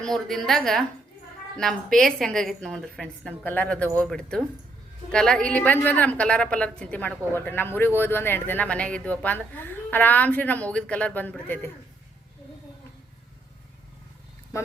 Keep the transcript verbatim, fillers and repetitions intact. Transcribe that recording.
ಮೂರು ದಿನದಾಗ ನಮ್ಮ ಪೇಸ್ ಹೆಂಗಾಗೈತೆ ನೋಡ್ರಿ ಫ್ರೆಂಡ್ಸ್. ನಮ್ಮ ಕಲರ್ ಅದು ಹೋಗ್ಬಿಡ್ತು. ಕಲರ್ ಇಲ್ಲಿ ಬಂದ್ವಿ ಅಂದ್ರೆ ನಮ್ಮ ಕಲರ ಪಲರ್ ಚಿಂತೆ ಮಾಡಕ್ಕೆ ಹೋಗಲ್ರಿ. ನಮ್ಮ ಊರಿಗೆ ಹೋದ್ವಿ ಅಂದ್ರೆ ಎಂಟು ದಿನ ಮನ್ಯಾಗ ಇದ್ವಪ್ಪ ಅಂದ್ರೆ ಆರಾಮ್ಸೆ ನಮ್ಮ ಹೋಗಿದ ಕಲರ್ ಬಂದ್ಬಿಡ್ತೈತಿ.